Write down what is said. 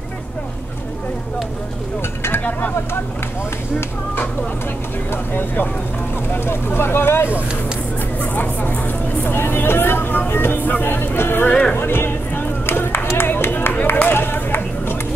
Right here.